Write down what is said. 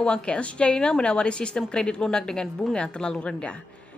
Uang cash, China menawari sistem kredit lunak dengan bunga terlalu rendah.